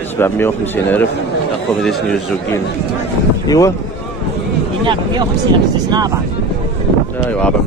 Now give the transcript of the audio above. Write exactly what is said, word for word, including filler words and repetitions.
سبعمية وخمسين ألف. أقوم ديسني الزوكين. ايوا مية وخمسين ألف أربعة. ايوا.